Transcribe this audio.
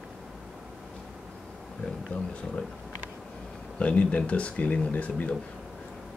Yeah, gum is alright. I need dental scaling. There's a bit of